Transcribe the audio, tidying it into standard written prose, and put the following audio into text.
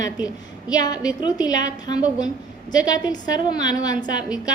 या विकृतीला थांबवून जगातील सर्व मानवांचा विकास.